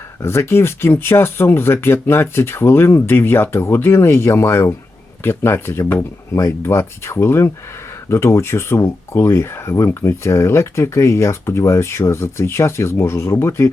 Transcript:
За київським часом за 15 хвилин 9 година, я маю 15 або навіть 20 хвилин до того часу, коли вимкнеться електрика, і я сподіваюся, що за цей час я зможу зробити.